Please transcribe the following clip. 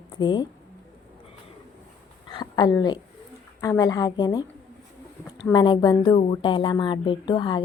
ಇದ್ವಿ ಅಲ್ಲಿ. ಆಮೇಲೆ ಹಾಗೆಯೇ ಮನೆಗೆ ಬಂದು ಊಟ ಎಲ್ಲ ಮಾಡಿಬಿಟ್ಟು ಹಾಗೆ.